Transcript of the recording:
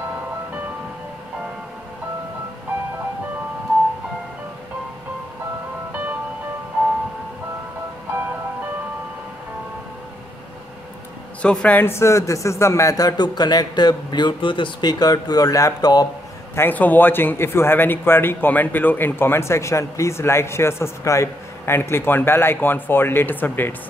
So friends, this is the method to connect a Bluetooth speaker to your laptop. Thanks for watching. If you have any query, comment below in comment section. Please like, share, subscribe and click on bell icon for latest updates.